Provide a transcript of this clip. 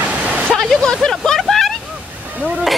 Sean, you going to the porta potty? Noodles.